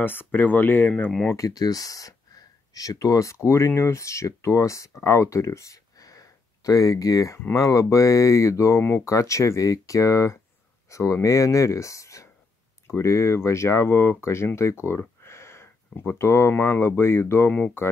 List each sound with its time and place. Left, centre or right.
0.0 s speech: left
1.3 s speech: left
7.5 s speech: left
12.8 s speech: left
15.2 s a sound: left
16.5 s speech: left
17.5 s speech: left